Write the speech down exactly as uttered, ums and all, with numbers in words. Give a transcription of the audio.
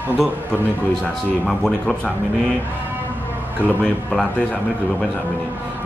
Untuk bernegosiasi, mampu nih klub saat ini, geleme pelatih saat ini, geleme pemain saat ini.